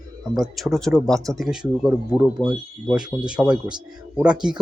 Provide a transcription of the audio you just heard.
আমরা ছোট ছোট বাচ্চা থেকে শুরু করে বুড়ো বয়স পর্যন্ত সবাই করছে। ওরা কি।